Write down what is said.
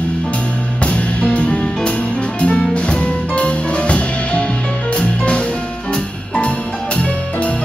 (no speech)